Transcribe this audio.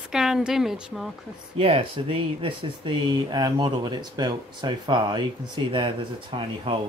Scanned image, Marcus. Yeah, so this is the model that it's built so far. You can see there's a tiny hole.